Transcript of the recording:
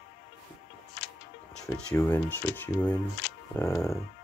Switch you in, switch you in.